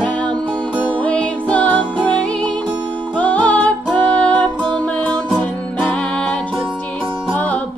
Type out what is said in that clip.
Amber waves of grain, or purple mountain majesties.